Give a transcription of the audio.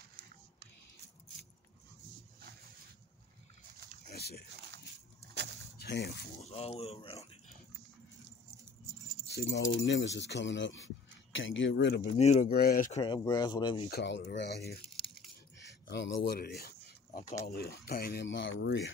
That's it. Handfuls all the way around it. See my old nemesis coming up. Can't get rid of Bermuda grass, crab grass, whatever you call it around here. I don't know what it is. I call it a pain in my rear.